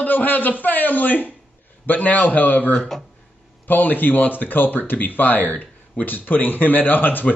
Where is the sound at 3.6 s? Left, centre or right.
Left.